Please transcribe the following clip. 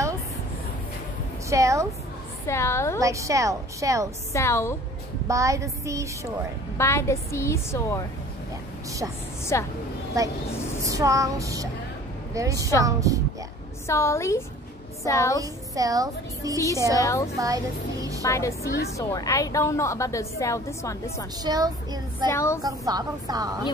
Shells. Sell. Like shell, shells. Sell. By the seashore. By the seashore. Yeah. Sh. Sh. Like strong sh. Very strong sh. Yeah. Solly sells. Sells seashells by the seashore. By the seashore. I don't know about the shell. This one, this one. Shells is like Shells. Con giỏ, con sò.